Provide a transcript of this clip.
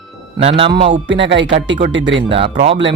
ನನ್ನ ಅಮ್ಮ ಉಪ್ಪಿನಕಾಯಿ ಕಟ್ಟಿಕೊಟ್ಟಿದ್ರಿಂದ ಪ್ರಾಬ್ಲಮ್.